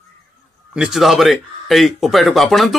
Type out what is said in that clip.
ନିଶ୍ଚିତ ଭାବରେ ଏଇ ଉପାୟଟାକୁ ଆପଣାନ୍ତୁ।